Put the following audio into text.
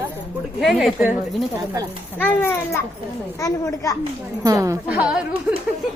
ಹೇಗಾಯ್ತು? ನಾನು ಹುಡುಗ.